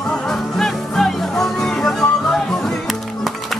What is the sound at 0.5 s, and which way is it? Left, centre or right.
Music, centre.